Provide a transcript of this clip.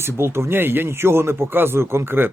Болтовня, і я нічого не показую конкретно.